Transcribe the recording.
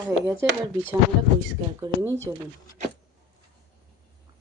হয়ে গেছে, এবার বিছানাটা পরিষ্কার করে নিই, চলুন।